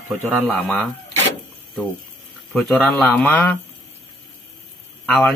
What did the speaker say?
Bocoran lama tuh, bocoran lama awalnya.